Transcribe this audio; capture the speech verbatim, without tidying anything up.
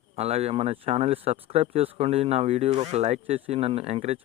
అలాగే మన channel subscribe చేసుకోండి. నా వీడియోకి ఒక లైక్ చేసి నన్ను ఎంకరేజ్.